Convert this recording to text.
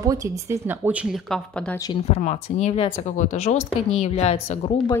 Работе действительно очень легка в подаче информации, не является какой-то жесткой, не является грубой.